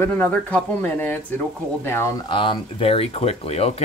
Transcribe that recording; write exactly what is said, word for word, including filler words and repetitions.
But another couple minutes, it'll cool down um, very quickly, okay?